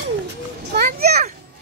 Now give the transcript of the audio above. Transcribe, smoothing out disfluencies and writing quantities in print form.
মজা।